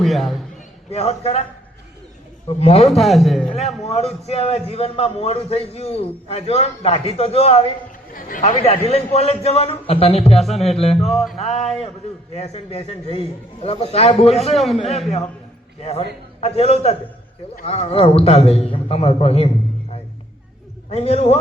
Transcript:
યાર. બેહોત ખરા. મોડું થાય છે. એટલે મોડું જ છે હવે, જીવનમાં મોડું થઈ ગયું. આ જો દાઢી તો જો, આવી આવી દાઢી લઈને કોલેજ જવાનું. અત્યારની ફેશન એટલે. તો ના, એ બધું ફેશન બેશન જઈ. એટલે પણ સાહેબ બોલશે અમને. એ બેહો બેહો રે. આ થેલો ઉતાર દે. હા, ઉતાર દઈએ એમ તમારે કોઈ એમ. હા. અહીં મેલું હો.